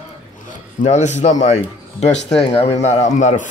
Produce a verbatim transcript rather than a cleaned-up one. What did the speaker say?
Now, this is not my best thing. I mean, not, I'm not a